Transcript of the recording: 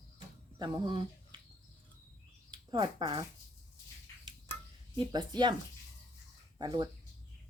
ตำบักหุ่ง ทอดปลา มีปลาเสี่ยม ปลารส